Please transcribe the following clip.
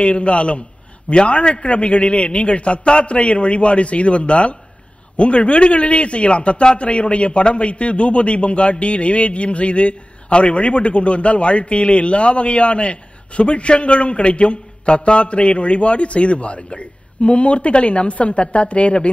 இருந்தாலும் வியாழக்கிழமைகளிலே நீங்கள் தத்தாத்திரேயர் வழிபாடு செய்து வந்தால் உங்கள் வீடுகளிலே செய்யலாம். தத்தாத்திரேயருடைய படம் வைத்து தூப தீபம் காட்டி நைவேத்தியம் செய்து அவரை வழிபட்டு கொண்டு வந்தால் வாழ்க்கையிலே எல்லா வகையான சுபிட்சங்களும் கிடைக்கும். தத்தாத்திரேயர் வழிபாடு செய்து பாருங்கள். மும்மூர்த்திகளின் அம்சம் தத்தாத்திரேயர் அப்படின்னு.